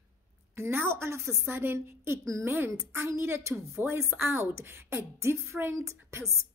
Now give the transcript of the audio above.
Now, all of a sudden, it meant I needed to voice out a different perspective.